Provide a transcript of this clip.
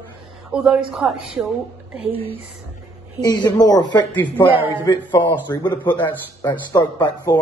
Although he's quite short, he's a more effective player. Yeah. He's a bit faster. He would have put that Stoke back four.